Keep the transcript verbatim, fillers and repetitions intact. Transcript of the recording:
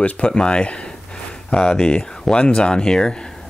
Is put my uh, the lens on here.